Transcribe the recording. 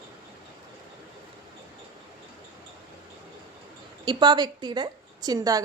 ഇപ്പം ആ വ്യക്തിയുടെ ചിന്താഗതി.